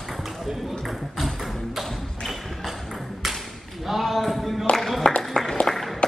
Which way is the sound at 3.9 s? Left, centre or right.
Centre.